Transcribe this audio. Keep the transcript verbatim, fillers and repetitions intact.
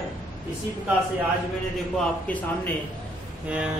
इसी प्रकार से आज मैंने देखो आपके सामने।